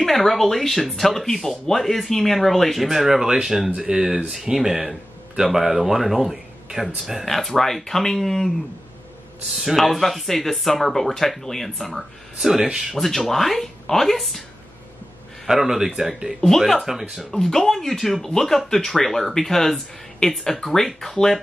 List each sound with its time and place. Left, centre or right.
0.0 s a man's voice: centre
7.2 s speech: centre
9.5 s speech: centre
12.4 s a man's voice: centre
12.9 s speech: centre
15.4 s a man's voice: centre
16.3 s speech: centre
17.2 s speech: centre